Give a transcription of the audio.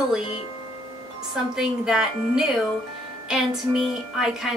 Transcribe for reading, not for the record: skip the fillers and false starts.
Something that new, and to me, I kind